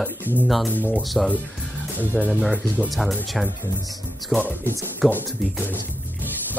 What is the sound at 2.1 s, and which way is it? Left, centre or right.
Speech, left.